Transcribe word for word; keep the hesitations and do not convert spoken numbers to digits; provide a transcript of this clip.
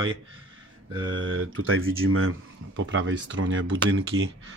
Tutaj widzimy po prawej stronie budynki.